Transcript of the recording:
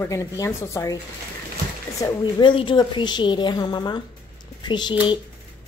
We're gonna be, I'm so sorry. So we really do appreciate it, huh, Mama? Appreciate.